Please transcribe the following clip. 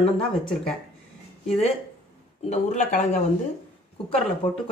தான் வச்சுருக்கேன். இது இந்த உருளைக்கிழங்கை வந்து குக்கரில் போட்டு.